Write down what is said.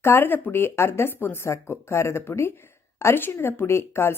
ಖಾರದ ಪುಡಿ ಅರ್ಧ ಸ್ಪೂನ್ ಸಾಕು ಖಾರದ ಪುಡಿ, ಅರಿಶಿಣದ ಪುಡಿ ಕಾಲು.